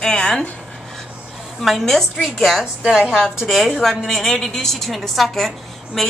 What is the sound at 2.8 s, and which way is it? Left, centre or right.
Speech, centre.